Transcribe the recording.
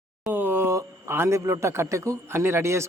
ఆందిప్లొట్ట కట్టెకు అన్ని రెడీ.